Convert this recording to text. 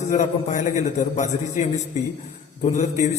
जर आपण पाहायला गेलं तर बाजरीची MSP 2023.